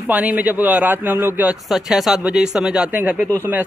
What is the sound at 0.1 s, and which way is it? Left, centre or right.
A man's voice, right.